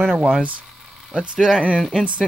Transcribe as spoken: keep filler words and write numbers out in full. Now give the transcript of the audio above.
Winner was. Let's do that in an instant.